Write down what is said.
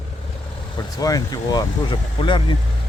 Volkswagen Tiguan дуже популярні.